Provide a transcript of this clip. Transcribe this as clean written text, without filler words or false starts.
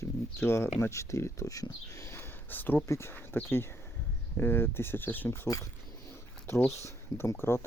Кіло на 4 точно. Стропик такий 1700, трос, домкрат.